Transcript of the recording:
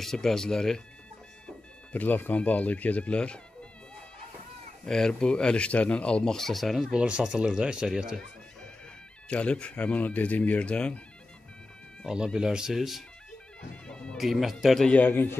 İşte bəziləri prilavkanı bağlayıb gediblər. Əgər bu əl işlərindən almaq istəsəniz, bunlar satılır da əksəriyyəti. Gəlib həmin o dediyim yerdən ala bilərsiniz. Qiymətlər də yəqin ki,